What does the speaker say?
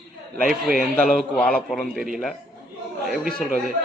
Life எந்த அளவுக்கு வாழ போகிறோன்னு தெரியல. எப்படி சொல்கிறது?